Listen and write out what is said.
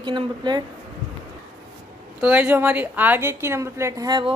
की number plate. तो guys जो हमारी आगे की नंबर प्लेट है वो।